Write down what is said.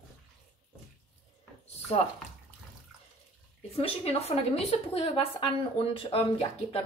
So. Jetzt mische ich mir noch von der Gemüsebrühe was an und ja, gebe dann